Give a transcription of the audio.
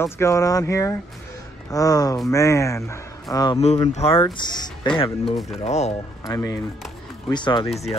Else going on here? Oh man, moving parts. They haven't moved at all. I mean, we saw these the